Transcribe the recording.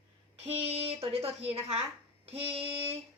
T ตัวนี้ตัว T นะคะ T.